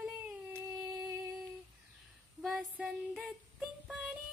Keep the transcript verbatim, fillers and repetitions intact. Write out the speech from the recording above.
വസന്തത്തിൻ പനി.